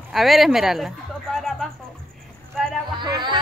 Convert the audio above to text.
A ver, Esmeralda. Para abajo, para abajo.